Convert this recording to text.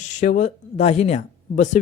शवदाहिन्या.